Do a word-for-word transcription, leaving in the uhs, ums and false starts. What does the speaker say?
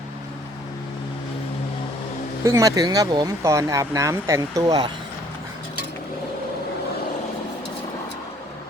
เพิ่งมาถึงครับผมก่อนอาบน้ำแต่งตัว